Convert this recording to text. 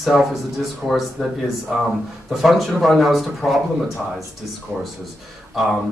Itself is a discourse that is, the function of art now is to problematize discourses.